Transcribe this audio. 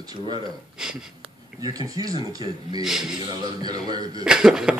Toretto. You're confusing the kid. Me, you're gonna let him get away with this?